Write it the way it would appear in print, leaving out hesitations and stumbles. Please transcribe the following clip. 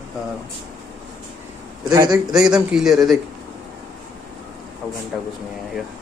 देख देख देख, एकदम क्लियर है देख। अब घंटा कुछ नहीं आएगा।